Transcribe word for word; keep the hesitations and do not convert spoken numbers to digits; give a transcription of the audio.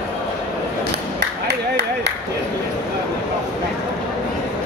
Ajde, ajde, ajde.